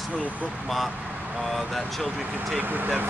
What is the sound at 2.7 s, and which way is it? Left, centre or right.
Speech, right.